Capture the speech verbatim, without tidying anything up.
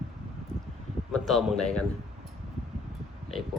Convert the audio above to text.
มันต่อหม้องใดกัน ไอ้พวก